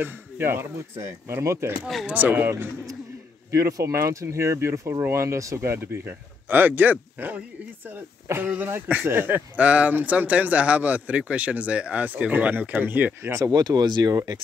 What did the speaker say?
Yeah. Mwaramutse. Mwaramutse. So beautiful mountain here, beautiful Rwanda. So glad to be here. Oh, good. Oh, he said it better than I could say it. Sometimes I have three questions I ask everyone who come here. Yeah. So what was your